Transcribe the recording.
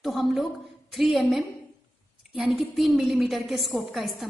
तो हम लोग 3 mm यानी कि 3 मिलीमीटर के स्कोप का इस्तेमाल।